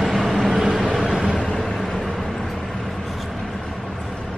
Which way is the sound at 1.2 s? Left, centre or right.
Left.